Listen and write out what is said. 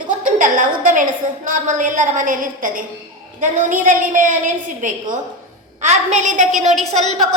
ಗೊತ್ತುಂಟಲ್ಲ, ಉದ್ದ ಮೆಣಸು ನಾರ್ಮಲ್ ಎಲ್ಲರ ಮನೆಯಲ್ಲಿ ಇರ್ತದೆ. ಇದನ್ನು ನೀರಲ್ಲಿ ನೆನೆಸಿಡ್ಬೇಕು. ಆದ್ಮೇಲೆ ಇದಕ್ಕೆ ನೋಡಿ ಸ್ವಲ್ಪ.